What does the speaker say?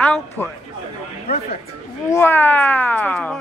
Output. Perfect. Wow.